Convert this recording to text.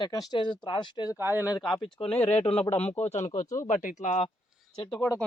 Second stage, third stage కాయ అనేది కాపించుకొని rate ఉన్నప్పుడు అమ్ముకోవచ్చు అనుకోవచ్చు. బట్ ఇట్లా చెట్టు కూడా.